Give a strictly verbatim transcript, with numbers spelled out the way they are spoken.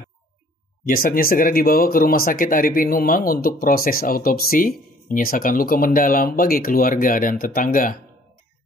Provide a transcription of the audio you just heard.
Jasadnya segera dibawa ke Rumah Sakit Arifin Nummang untuk proses autopsi, menyisakan luka mendalam bagi keluarga dan tetangga.